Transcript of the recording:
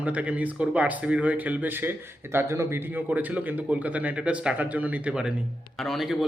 আমরা তাকে মিস করবো, আরসিবির হয়ে খেলবে সে, তার জন্য বিডিংও করেছিল, কিন্তু কলকাতা নাইট রাইডার্স টাকার জন্য নিতে পারেনি। আর অনেকে।